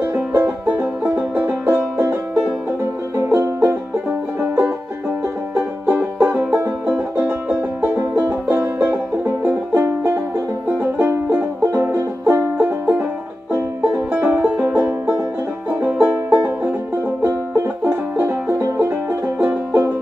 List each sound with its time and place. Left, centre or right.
0.0 s music: right
3.3 s music: right
7.2 s music: centre
9.8 s music: right
11.2 s music: right
14.1 s music: right
18.1 s music: right